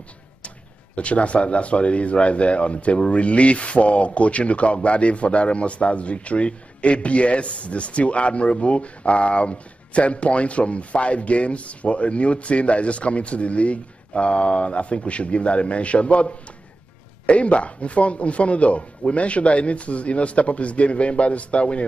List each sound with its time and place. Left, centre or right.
0.9 s speech: left